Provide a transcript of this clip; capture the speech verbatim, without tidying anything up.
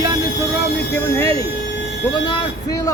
Я не соромлюсь Євангелії, бо вона сила.